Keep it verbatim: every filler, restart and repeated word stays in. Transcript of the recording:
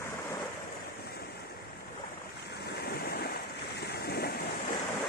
(no speech)